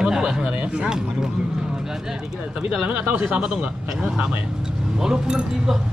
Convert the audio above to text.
Sama juga sebenarnya. Sama doang. Jadi, tapi dalamnya nggak tahu sih sama atau nggak. Kayaknya sama ya. Walaupun nanti.